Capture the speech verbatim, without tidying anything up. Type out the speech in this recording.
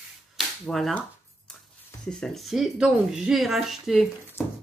Voilà, c'est celle-ci. Donc, j'ai racheté.